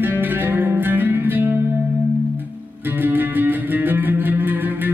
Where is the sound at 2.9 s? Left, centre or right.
Right.